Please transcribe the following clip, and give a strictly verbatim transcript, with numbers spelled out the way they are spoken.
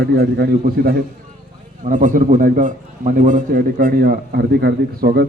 या ठिकाणी उपस्थित आहेत. मनापासून पुन्हा एकदा मान्यवरांचे या ठिकाणी हार्दिक हार्दिक स्वागत.